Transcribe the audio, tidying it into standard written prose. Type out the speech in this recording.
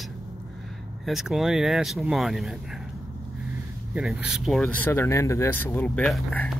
Escalante National Monument. I'm gonna explore the southern end of this a little bit.